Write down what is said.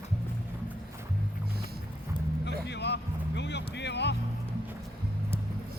형 뒤에 와. 영우 형 뒤에 와.